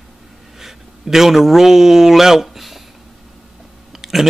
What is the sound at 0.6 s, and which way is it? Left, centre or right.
A man's voice, centre.